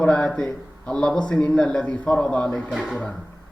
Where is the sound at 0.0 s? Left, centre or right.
Centre.